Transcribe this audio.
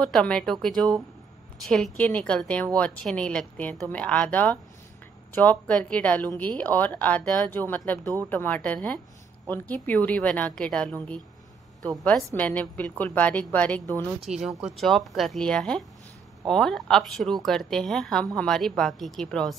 Tomato के जो छिलके निकलते हैं वो अच्छे नहीं लगते हैं, तो मैं आधा चॉप करके डालूंगी और आधा जो मतलब 2 टमाटर हैं उनकी प्यूरी बना के डालूंगी। तो बस मैंने बिल्कुल बारीक बारीक दोनों चीज़ों को चॉप कर लिया है और अब शुरू करते हैं हम हमारी बाकी की प्रोसेस।